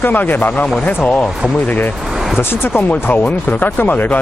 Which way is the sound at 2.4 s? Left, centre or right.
Left.